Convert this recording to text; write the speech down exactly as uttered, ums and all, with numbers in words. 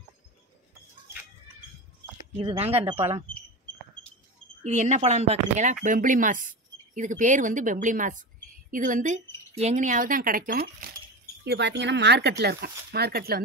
இதுதாங்க அந்த பழம். இது என்ன பழம்னு பார்க்குறீங்களா? பெம்பிளி மாஸ். இதுக்கு பேர் வந்து பெம்பிளி மாஸ். இது வந்து எங்கனையாவது தான் கிடைக்கும். இது பார்த்தீங்கன்னா மார்க்கெட்டில் இருக்கும். மார்க்கெட்டில் வந்து.